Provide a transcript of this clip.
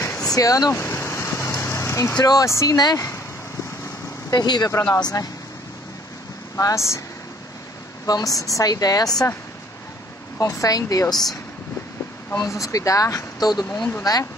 Esse ano entrou assim, né? Terrível pra nós, né? Mas vamos sair dessa com fé em Deus. Vamos nos cuidar, todo mundo, né?